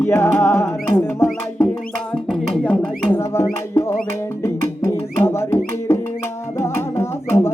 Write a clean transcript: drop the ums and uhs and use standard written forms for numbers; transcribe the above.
ரெண்டு மலையும் தாண்டி அந்த இரவனையோ வேண்டி நீ சபரிகிரிநாதா.